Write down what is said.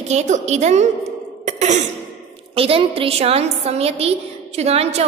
तो इदन त्रिशान समयति क्षुधान च।